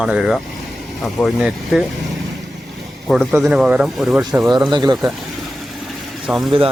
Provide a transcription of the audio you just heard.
വരിക. അപ്പോൾ നെറ്റ് കൊടുത്തതിന് പകരം ഒരുപക്ഷെ വേറെന്തെങ്കിലുമൊക്കെ സംവിധാനം.